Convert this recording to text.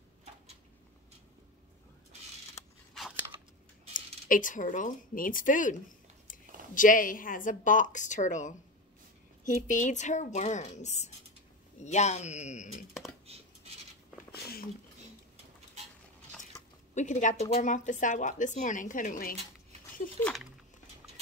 A turtle needs food. Jay has a box turtle. He feeds her worms. Yum. We could have got the worm off the sidewalk this morning, couldn't we?